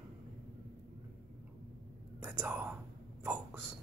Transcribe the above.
That's all, folks.